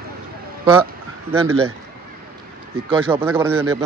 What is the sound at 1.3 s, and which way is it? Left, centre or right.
Speech, right.